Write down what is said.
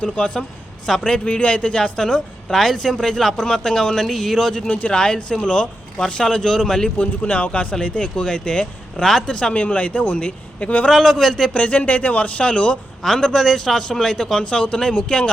కోసం separate video అయితే చేస్తాను. రాయలసీమ ప్రజలు అప్రమత్తంగా ఉండండి. ఈ రోజు నుంచి రాయలసీమలో వర్షాల జోరు మళ్ళీ పుంజుకునే అవకాశాలు అయితే ఎక్కువగా అయితే రాత్రి సమయంలో అయితే ఉంది. ఇక వివరాల్లోకి వెళ్తే ప్రజెంట్ అయితే వర్షాలు ఆంధ్రప్రదేశ్ రాష్ట్రంలో అయితే కొనసాగుతున్నాయి. ముఖ్యంగా.